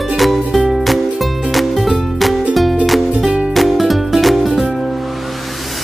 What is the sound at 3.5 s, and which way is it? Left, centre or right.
Music, centre.